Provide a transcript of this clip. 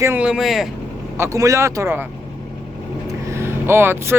Кинули ми акумулятора. От, щось.